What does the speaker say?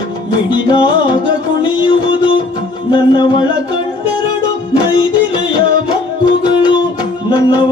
ಮಿಡಿನಾಗ ಕುಣಿಯುವುದು ನನ್ನ ಒಳ ಕಣ್ಣೆರಡು ನೈದಿಲೆಯ ಮೊಗ್ಗುಗಳು ನನ್ನ.